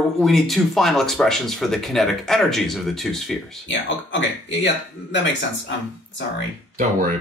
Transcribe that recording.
We need two final expressions for the kinetic energies of the two spheres. Yeah, okay. Yeah, that makes sense. I'm sorry. Don't worry.